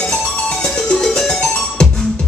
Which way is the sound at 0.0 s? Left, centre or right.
Centre.